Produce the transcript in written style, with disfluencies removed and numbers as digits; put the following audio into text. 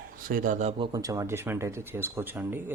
So ఇది దాదాపుగా కొంచెం అడ్జస్ట్మెంట్ అయితే చేసుకోవచ్చు అండి.